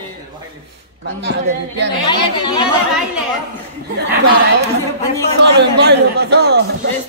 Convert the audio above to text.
Solo en baile pasó.